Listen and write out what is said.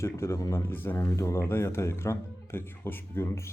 Cep telefonundan izlenen videolarda yatay ekran pek hoş bir görüntü.